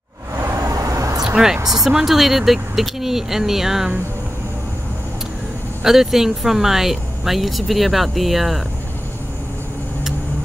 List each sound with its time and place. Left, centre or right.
0.4 s vehicle: right
1.2 s speech: centre
5.9 s speech: centre